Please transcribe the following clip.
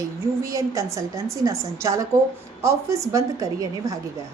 યુવીએન કન્સલ્ટન્સીના સંચાલકો ઓફિસ બંધ કરી અને ભાગી ગયા.